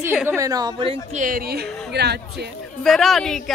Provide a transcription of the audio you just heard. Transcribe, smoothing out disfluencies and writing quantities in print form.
Sì, come no, volentieri. Grazie. Veronica.